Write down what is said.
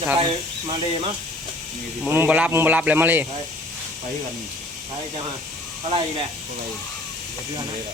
จะไปมาเลมั้ง มึงบ่รับ มึงบ่รับแล้วมาเลย ไปกัน ไปจะมาอะไรอีกแหละ ไป